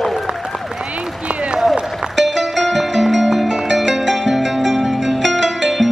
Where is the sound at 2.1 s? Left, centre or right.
Centre.